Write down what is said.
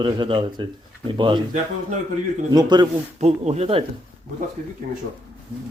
Переглядали цей мій багажник. Для поверхневої перевірки не Ну, оглядайте. Будь ласка, звідки мішок?